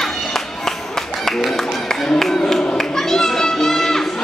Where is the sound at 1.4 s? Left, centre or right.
Centre.